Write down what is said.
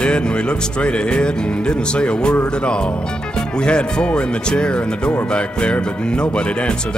Dead, and we looked straight ahead and didn't say a word at all. We had four in the chair and the door back there, but nobody'd answer.